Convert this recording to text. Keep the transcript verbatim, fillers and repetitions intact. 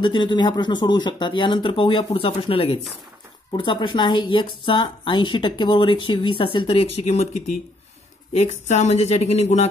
पद्धतीने तुम्ही हा प्रश्न सोडवू शकतात. यानंतर पाहूया पुढचा प्रश्न लगेच. पुढचा प्रश्न आहे, एक्सचा ऐंशी टक्के बरोबर एकशे वीस असेल तर एक्सची किंमत किती? एक्सचा म्हणजे या ठिकाणी गुणाकार.